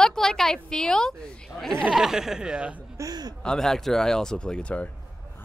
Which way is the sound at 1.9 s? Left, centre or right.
Centre.